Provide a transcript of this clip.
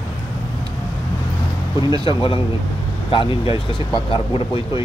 Pwede na siyang walang kanin guys kasi pag-carbo na po ito eh.